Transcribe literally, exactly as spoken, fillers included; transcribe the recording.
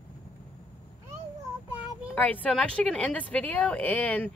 All right, so I'm actually gonna end this video in